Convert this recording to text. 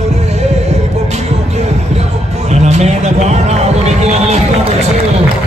And Amanda Barnhart will begin lift number 2.